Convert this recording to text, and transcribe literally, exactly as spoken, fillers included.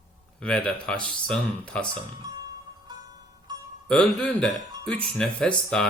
Ve de taşsın tasın. Öldüğünde üç nefes dahi.